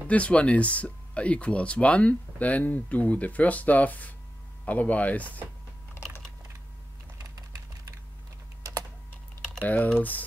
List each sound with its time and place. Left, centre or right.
0.1 s speech: centre
7.2 s typing: right
9.7 s speech: left